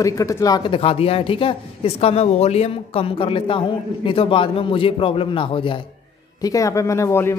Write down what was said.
Cricket चला के दिखा दिया है, ठीक है। इसका मैं वॉल्यूम कम कर लेता हूँ, नहीं तो बाद में मुझे प्रॉब्लम ना हो जाए, ठीक है। यहाँ पे मैंने वॉल्यूम।